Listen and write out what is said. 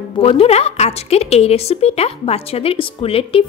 বন্ধুরা, আজকের এই রেসিপিটা বাচ্চাদের স্কুলের।